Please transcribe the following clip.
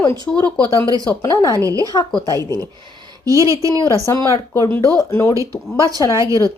ಒಂಚೂರು ಕೊತ್ತಂಬರಿ ಸೊಪ್ಪನ್ನ ನಾನಿಲ್ಲಿ ಹಾಕೋತಾ ಇದ್ದೀನಿ. ಈ ರೀತಿ ನೀವು ರಸಂ ಮಾಡಿಕೊಂಡು ನೋಡಿ, ತುಂಬ ಚೆನ್ನಾಗಿರುತ್ತೆ.